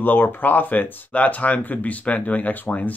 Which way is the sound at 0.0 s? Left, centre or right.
Left.